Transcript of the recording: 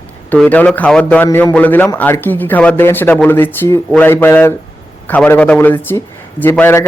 তো এটা হলো খাবার দেওয়ার নিয়ম বলে দিলাম। আর কি কি খাবার দেবেন সেটা বলে দিচ্ছি। ওরাই পায়রার খাবারের কথা বলে দিচ্ছি। যে পায়রাকে